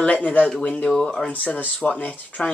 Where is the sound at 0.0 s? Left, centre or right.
Left.